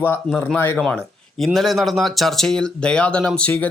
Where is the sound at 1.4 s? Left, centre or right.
Centre.